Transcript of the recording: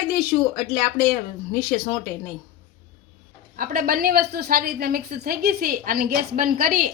દઈશું એટલે આપણે નીચે સોંટે નહીં. આપણે બંને વસ્તુ સારી રીતના મિક્સ થઈ ગઈ છે અને ગેસ બંધ કરી.